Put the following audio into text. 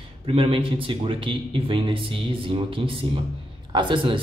Primeiramente a gente segura aqui e vem nesse izinho aqui em cima. Acessando esse